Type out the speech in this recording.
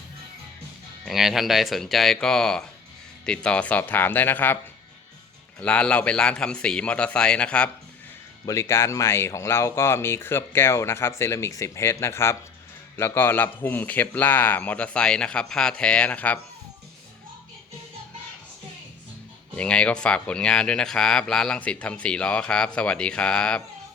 ยังไงท่านใดสนใจก็ ติดต่อสอบถามได้นะครับ ร้านเราเป็นร้านทำสีมอเตอร์ไซค์นะครับ บริการใหม่ของเราก็มีเคลือบแก้วนะครับเซรามิก 10H นะครับ แล้วก็รับหุ้มเคปล่ามอเตอร์ไซค์นะครับ ผ้าแท้นะครับ ยังไงก็ฝากผลงานด้วยนะครับ ร้านรังสิตทำสีล้อครับ สวัสดีครับ